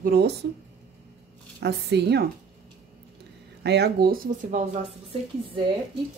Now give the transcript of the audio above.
Grosso, assim, ó. Aí, a gosto, você vai usar se você quiser e